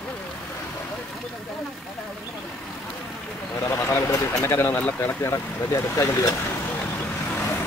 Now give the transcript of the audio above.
മസാല വിട്ട് വെച്ച് എണ്ണക്കകത്ത് നല്ല തിളക്കി റെഡിയായി സെറ്റായിക്കൊണ്ടിരിക്കുകയാണ്.